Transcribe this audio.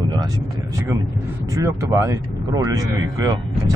운전하시면 돼요. 지금 출력도 많이 끌어올려주고 있고요.